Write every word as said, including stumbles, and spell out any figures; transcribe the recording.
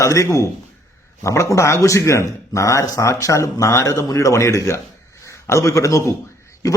അതിലേക്ക് പോകും. നമ്മളെ കൊണ്ട് ആഘോഷിക്കുകയാണ്. നാര സാക്ഷാലും നാരദ മുനിയുടെ പണിയെടുക്കുക. അത് പോയിക്കോട്ടെ. നോക്കൂ. ഇവർ.